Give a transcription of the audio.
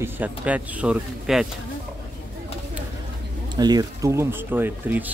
55-45 лир. Тулум стоит 30.